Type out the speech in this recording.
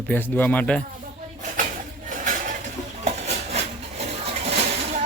ભેંસ દોવા માટે.